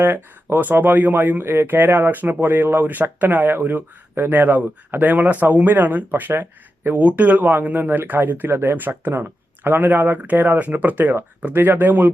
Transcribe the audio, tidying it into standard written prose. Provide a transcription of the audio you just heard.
സ്വാഭാവികമായും കെ രാധാകൃഷ്ണനെ പോലെയുള്ള ഒരു ശക്തനായ ഒരു നേതാവ്, അദ്ദേഹം വളരെ സൗമ്യനാണ്, പക്ഷേ വോട്ടുകൾ വാങ്ങുന്ന കാര്യത്തിൽ അദ്ദേഹം ശക്തനാണ്. അതാണ് കെ രാധാകൃഷ്ണന്റെ പ്രത്യേകത. പ്രത്യേകിച്ച് അദ്ദേഹം.